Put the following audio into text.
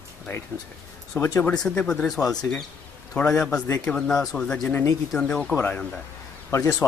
Right hand side. So بچے، بڑے سدھے پدھرے سوال سیگے۔ تھوڑا جیہا بس دیکھ کے بندہ سوچدا، جیہنے نہیں کیتے ہوندے اوہ گھبرا جاندا ہے۔ پر جے سوال